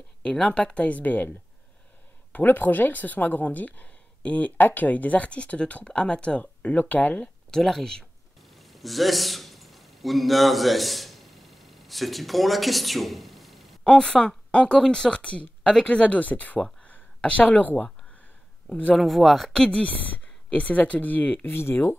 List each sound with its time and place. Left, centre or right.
0.2 s speech: centre; by 1.3 s left
2.3 s a woman's voice: left
7.5 s speech: centre
8.4 s a sound: centre
14.0 s speech: centre
18.9 s speech: centre
20.4 s a woman's voice: left
21.5 s speech: left